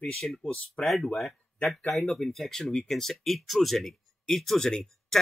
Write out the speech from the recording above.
Patient को spread हुआ है, that kind of infection we can say iatrogenic. Iatrogenic.